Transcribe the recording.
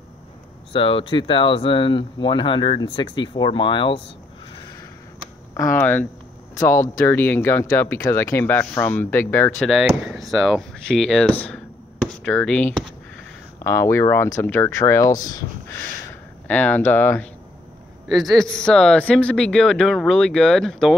So 2,164 miles. It's all dirty and gunked up because I came back from Big Bear today, so she is dirty. We were on some dirt trails, and it seems to be good, doing really good.